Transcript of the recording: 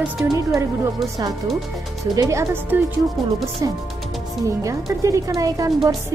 Juni 2021 sudah di atas 70%, sehingga terjadi kenaikan bors.